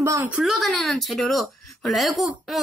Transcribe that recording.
한번 굴러다니는 재료로 레고.